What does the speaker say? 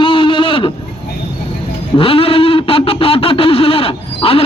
ಜನರಿಗೆ ತಕ್ಕ ಪಾಠ ಕಲಿಸಿದಾರೆ. ಆದ್ರೆ.